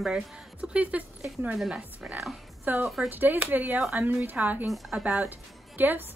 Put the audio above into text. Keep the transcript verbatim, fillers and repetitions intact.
So please just ignore the mess for now. So for today's video, I'm going to be talking about gifts.